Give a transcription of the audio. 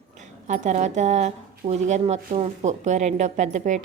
ఆ తర్వాత పూజ గది మొత్తం రెండో పెద్దపీట.